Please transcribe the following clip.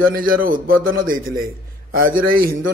ନିଜର ଉଦ୍ବୋଧନ ଦେଇଥିଲେ। ଆଜିର ଏହି ହିନ୍ଦୁ।